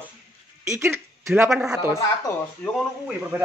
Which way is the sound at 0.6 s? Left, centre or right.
Right.